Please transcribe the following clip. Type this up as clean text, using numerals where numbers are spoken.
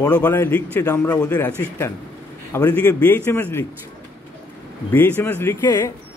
বড় গলায় লিখছে যে আমরা ওদের অ্যাসিস্ট্যান্ট, আবার এদিকে বিএইচএমএস লিখছে, বিএইচএমএস লিখে।